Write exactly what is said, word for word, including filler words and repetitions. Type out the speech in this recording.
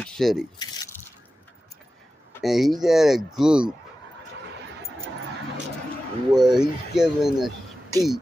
City. And he's at a group where he's giving a speech.